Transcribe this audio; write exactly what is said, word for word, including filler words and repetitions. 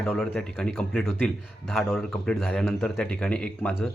Dollar त्या ठिकाणी complete होतील. दहा डॉलर कंप्लीट झाल्यानंतर त्या ठिकाणी एक माझं.